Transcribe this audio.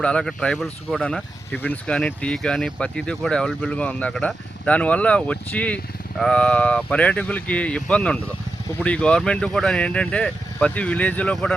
అలాగే ట్రైబల్స్ కూడా టిఫిన్స్ కానీ టీ కానీ ప్రతిదీ కూడా అవైలబుల్గా ఉంది అక్కడ. దానివల్ల వచ్చి పర్యాటకులకి ఇబ్బంది ఉండదు. ఇప్పుడు ఈ గవర్నమెంట్ కూడా ఏంటంటే ప్రతి విలేజ్లో కూడా.